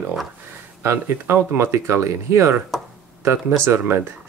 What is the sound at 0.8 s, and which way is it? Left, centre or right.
Speech, right.